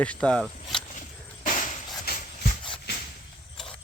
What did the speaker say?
Star.